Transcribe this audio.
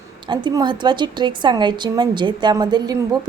आणि ती महत्त्वाची ट्रिक सांगायची म्हणजे त्यामध्ये लिंबू.